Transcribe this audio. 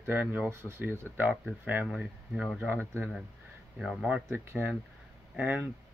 There, and you also see his adopted family, you know, Jonathan and, you know, Martha Kent. And